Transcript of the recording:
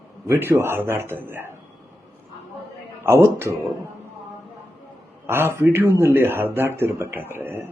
Video ಹರಿದಾಡ್ತಾ ಇದೆ. ಅವತ್ತು ಆ ವಿಡಿಯೋನಲ್ಲಿ ಹರಿದಾಡ್ತಿರ್ಬೇಕಾದ್ರೆ.